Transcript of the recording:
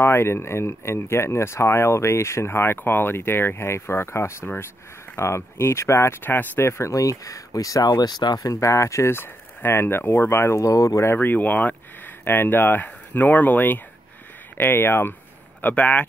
In getting this high elevation, high quality dairy hay for our customers. Each batch tests differently. We sell this stuff in batches and or by the load, whatever you want. And normally a batch